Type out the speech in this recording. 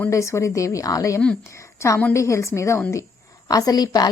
చాముండేశ్వరి దేవి ఆలయం చాముండి హిల్స్ మీద ఉంది. అసలు ఈ